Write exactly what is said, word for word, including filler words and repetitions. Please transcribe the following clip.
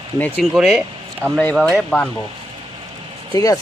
Matching করে আমরা এভাবে বানবো, ঠিক আছে।